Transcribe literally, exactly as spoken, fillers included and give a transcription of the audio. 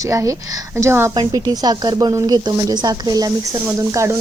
आहे. जेव्हा आपण पिठी साखर बनवून घेतो, म्हणजे साखरेला मिक्सरमधून काढून.